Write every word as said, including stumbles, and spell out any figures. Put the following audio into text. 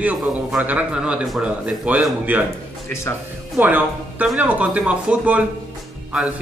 Pero como para que arranque una nueva temporada, después del Mundial. Exacto. Bueno, terminamos con tema fútbol. Al